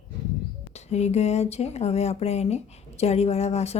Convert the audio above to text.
થઈ ગયા છે. હવે આપણે એને જાળીવાળા વાસણ.